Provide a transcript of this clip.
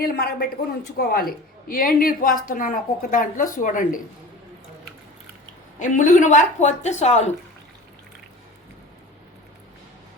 నీళ్ళు మరగబెట్టుకొని ఉంచుకోవాలి. ఏ నీళ్ళు పోస్తున్నాను ఒక్కొక్క దాంట్లో చూడండి. అవి ములిగిన వరకు పోతే చాలు.